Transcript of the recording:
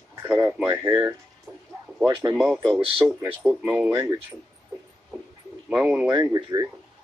Cut off my hair, washed my mouth out with soap, and I spoke my own language. My own language, right?